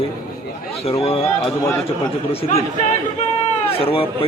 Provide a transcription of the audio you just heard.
सर्व आजूबाजूच्या पंचक्रोशीतील सर्व.